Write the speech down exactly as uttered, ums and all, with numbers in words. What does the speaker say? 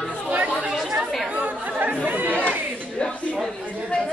It's just a fair.